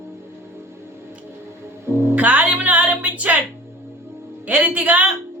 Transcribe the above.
కార్యమును ఆరంభించాడు. ఏ రీతిగా?